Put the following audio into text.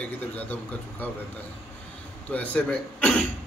की तरफ ज़्यादा उनका झुकाव रहता है। तो ऐसे में।